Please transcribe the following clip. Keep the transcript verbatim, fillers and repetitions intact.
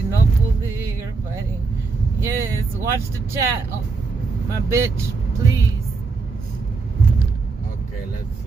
No pulling or fighting. Yes, watch the chat. Oh, my bitch, please. Okay, let's see.